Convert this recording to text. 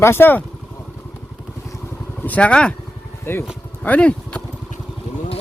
Baso. Isa ka. Tayo. Ano?